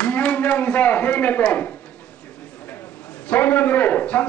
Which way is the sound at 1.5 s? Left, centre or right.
Left.